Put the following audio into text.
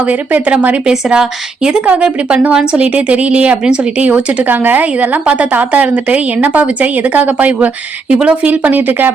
வெறுப்பேத்துற மாதிரி பேசுறா, எதுக்காக இப்படி பண்ணுவான்னு சொல்லிட்டே தெரியலையே அப்படின்னு சொல்லிட்டு யோசிச்சுட்டு இருக்காங்க. இதெல்லாம் பார்த்தா தாத்தா இருந்துட்டு, என்னப்பா விஜய், எதுக்காகப்பா இவ்வளோ ஃபீல் பண்ணிட்டு இருக்க?